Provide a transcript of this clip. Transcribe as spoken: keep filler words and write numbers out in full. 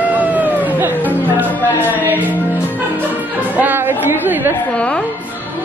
No way. Wow, it's usually this long?